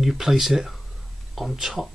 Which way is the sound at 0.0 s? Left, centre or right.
Centre.